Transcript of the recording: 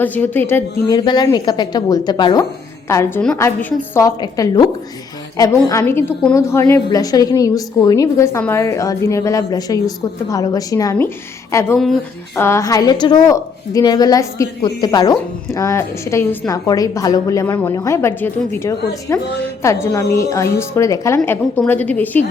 যেহেতু এটা দিনের বেলার মেকআপ একটা বলতে পারো, তার জন্য। আর ভীষণ সফট একটা লুক। এবং আমি কিন্তু কোনো ধরনের ব্লাশার এখানে ইউজ করিনি, because আমার দিনের বেলা ব্লাশার ইউজ করতে ভালোবাসি না আমি। এবং হাইলাইটারও দিনের বেলা স্কিপ করতে পারো, সেটা ইউজ না করাই ভালো বলে আমার মনে হয়। বাট যেহেতু আমি ভিডিও করছিলাম তার জন্য আমি ইউজ করে দেখালাম। এবং তোমরা যদি বেশি